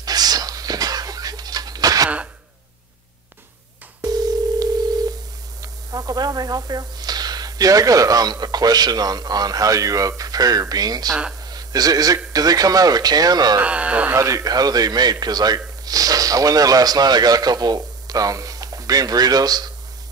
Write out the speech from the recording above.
Taco Bell may help you. Yeah, I got a question on how you prepare your beans. Is it do they come out of a can or how do they made? Because I went there last night. I got a couple bean burritos.